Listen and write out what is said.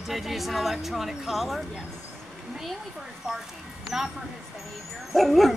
Did use an electronic collar? Yes. Mainly for his barking, not for his behavior.